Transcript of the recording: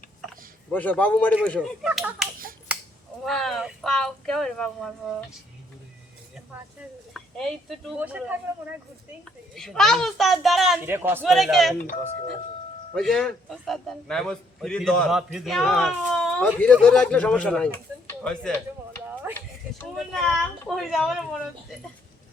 বসো বাবু মারি বসো। ওয়াও, পাও কেমন বাবু মারবো? এই তো টুক বসে থাকলে মনে হয় ঘুরতেই। বাবু উস্তাদ দাঁড়ান। ঘুরে কে? হয়েছে। উস্তাদ দাঁড়ান। নাই বস ফিরে ধর। কেমন মারবো? হ্যাঁ, ফিরে ধরে রাখলে সমস্যা নাই। হয়েছে। না, কই যাবো না মনে হচ্ছে।